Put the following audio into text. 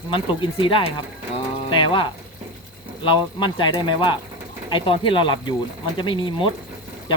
มันปลูกอินทรีย์ได้ครับ แต่ว่า เรามั่นใจได้ไหมว่า ไอตอนที่เราหลับอยู่มันจะไม่มีมด จะ